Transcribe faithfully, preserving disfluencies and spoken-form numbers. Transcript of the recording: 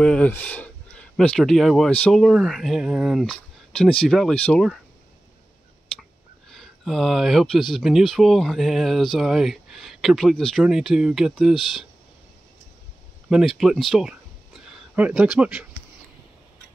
With Mister D I Y Solar and Tennessee Valley Solar. Uh, I hope this has been useful as I complete this journey to get this mini split installed. All right, thanks much.